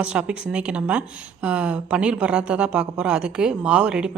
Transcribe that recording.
Topics. இன்றைக்கி நம்ம பன்னீர் பராத்தா தான் பார்க்க போகிறோம். அதுக்கு மாவு ரெடி.